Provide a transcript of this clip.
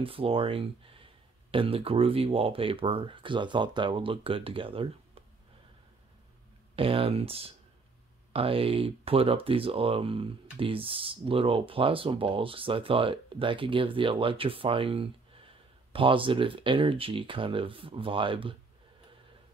Flooring and the groovy wallpaper, because I thought that would look good together. And I put up these little plasma balls because I thought that could give the electrifying positive energy kind of vibe.